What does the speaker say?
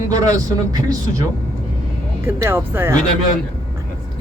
선글라스는 필수죠. 근데 없어요. 왜냐면.